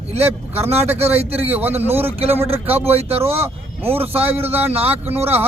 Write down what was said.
ಇಲ್ಲೇ ಕರ್ನಾಟಕ ರೈತರಿಗೆ ಒಂದು 100 ಕಿಲೋಮೀಟರ್ ಕಬ್ಬು ಒಯ್ತಾರೋ 3400.